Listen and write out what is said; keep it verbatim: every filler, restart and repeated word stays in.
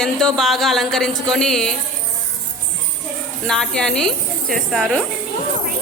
ఎంతో బాగా అలంకరించుకొని నాట్యాన్ని చేస్తారు.